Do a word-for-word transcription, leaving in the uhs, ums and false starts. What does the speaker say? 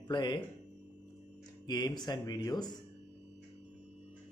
Play games and videos.